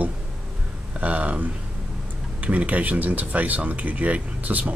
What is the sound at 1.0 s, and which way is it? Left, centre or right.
Speech, right.